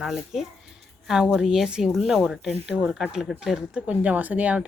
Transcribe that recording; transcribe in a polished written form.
நாளைக்கு ஒரு ஏசி உள்ள ஒரு டென்ட்டு, ஒரு கட்டில் கிட்டில் இருந்து கொஞ்சம் வசதியான.